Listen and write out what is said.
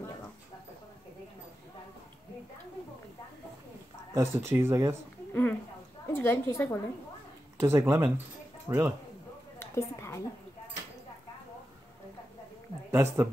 That's the cheese, I guess? Mm-hmm. It's good. It tastes like lemon. Tastes like lemon? Really? Taste the patty. That's the